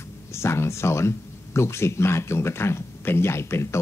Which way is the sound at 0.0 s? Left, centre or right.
Left.